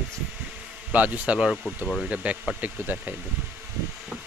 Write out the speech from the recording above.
Palazzo salwar করতে পারবেন। এটা ব্যাক পার্টটা একটু দেখাই দিই।